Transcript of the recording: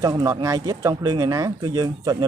ចង់កំណត់ថ្ងៃទៀតចង់ភ្លឺថ្ងៃណាគឺយើងចុចនៅ។